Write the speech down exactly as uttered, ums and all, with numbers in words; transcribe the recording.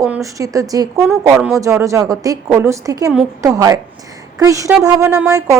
অনুষ্ঠিত যে কোনো কর্ম জড়জাগতিক কলুষ থেকে মুক্ত হয়। কৃষ্ণ ভাবনাময়।